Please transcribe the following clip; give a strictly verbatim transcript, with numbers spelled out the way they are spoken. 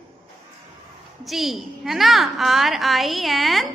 जी, है ना, are I N.